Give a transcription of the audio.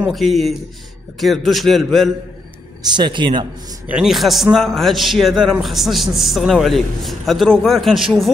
ما كيردوش ليها البال الساكنة. يعني خاصنا هذا الشيء هذا راه ما خاصناش نستغناو عليه. هاد ال regard كنشوفو.